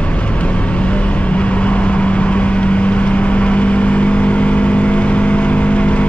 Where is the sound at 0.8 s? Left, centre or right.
Left.